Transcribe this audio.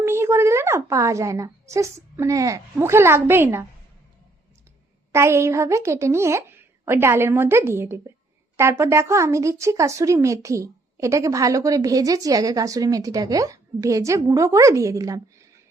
মিহি করে দিলে না পাওয়া যায় না, সে মানে মুখে লাগবেই না। তাই এইভাবে কেটে নিয়ে ওই ডালের মধ্যে দিয়ে দিবে। তারপর দেখো আমি দিচ্ছি কাসুরি মেথি। এটাকে ভালো করে ভেজেছি আগে, কাসুরি মেথিটাকে ভেজে গুঁড়ো করে দিয়ে দিলাম।